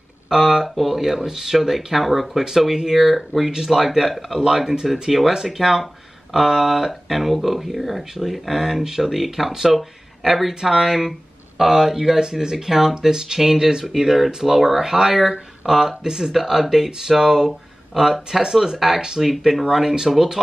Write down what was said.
Well, yeah, let's show the account real quick. So we here where you just logged into the TOS account, and we'll go here actually and show the account. So every time you guys see this account, this changes, either it's lower or higher. This is the update. So Tesla's actually been running. So we'll talk.